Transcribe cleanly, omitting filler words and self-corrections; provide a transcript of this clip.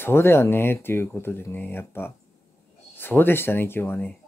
そうだよねっていうことでね、やっぱ、そうでしたね、今日はね。